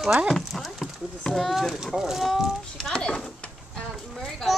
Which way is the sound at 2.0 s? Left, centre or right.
Centre.